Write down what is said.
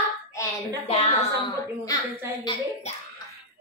And down. Sambot imong exercise, Up and down.